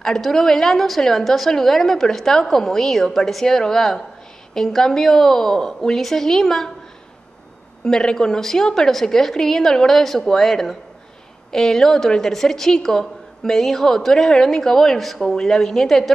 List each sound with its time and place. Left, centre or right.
0.0 s a woman's voice: centre
7.8 s a woman's voice: centre